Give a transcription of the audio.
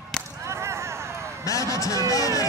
بہت اچھے، بہت اچھے۔